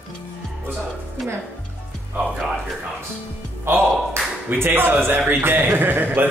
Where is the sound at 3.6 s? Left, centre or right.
Right.